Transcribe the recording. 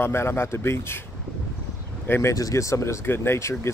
I'm at the beach. Amen. Just get some of this good nature, get